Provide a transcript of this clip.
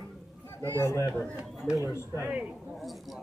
Number 11, Miller Stump.